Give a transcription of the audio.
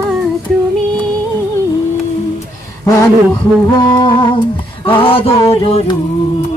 তুমি। আলসুৱা আদৰৰো।